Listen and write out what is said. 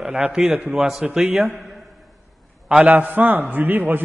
Al-Aqidat al-Wasitiyya, à la fin du livre.